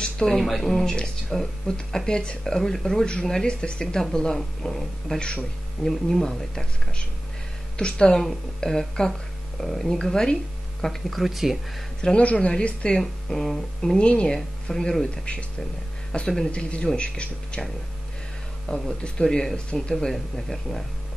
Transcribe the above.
Что принимать в нем участие? Вот опять роль журналиста всегда была большой, немалой, так скажем. То, что как ни говори, как ни крути, все равно журналисты мнение формируют общественное, особенно телевизионщики, что печально. Вот, история с НТВ, наверное,